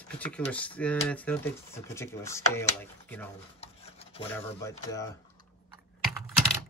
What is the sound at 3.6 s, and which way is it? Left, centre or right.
Stir, left.